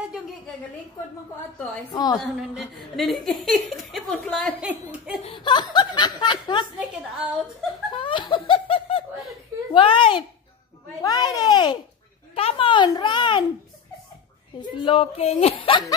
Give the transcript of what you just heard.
Yung galingkod man ko ato. I sit down and then keep on climbing. Sneak it out. White! Whitey! Come on, run! He's looking.